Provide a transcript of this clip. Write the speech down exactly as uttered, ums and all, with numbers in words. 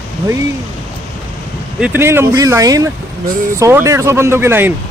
भाई इतनी लंबी लाइन, सौ डेढ़ सौ बंदों की लाइन।